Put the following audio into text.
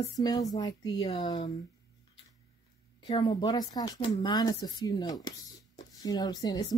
It smells like the caramel butterscotch one minus a few notes. You know what I'm saying? It's